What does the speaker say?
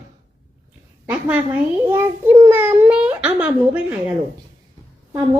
รักมากไหม อยากกินมาแม่ เอาหม่ำหนูไปไหนล่ะลูกหม่ำหนู